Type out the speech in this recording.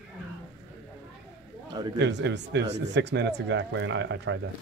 I would agree. It was 6 minutes exactly, and I tried to.